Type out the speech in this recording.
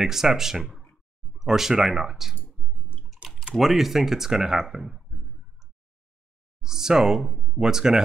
Exception, or should I not? What do you think it's going to happen? So what's going to